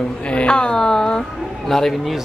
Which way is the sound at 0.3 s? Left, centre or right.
Left.